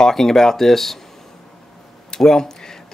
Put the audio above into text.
Talking about this? Well,